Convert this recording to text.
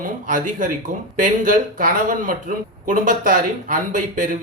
அதிகரிக்கும். பெண்கள் கணவன் மற்றும் குடும்பத்தாரின் அன்பை பெறுவீர்கள்.